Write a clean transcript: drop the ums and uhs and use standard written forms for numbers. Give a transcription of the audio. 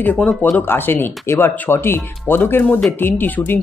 থেকে কোনো পদক আসেনি। এবার 6টি পদকের মধ্যে 3টি শুটিং।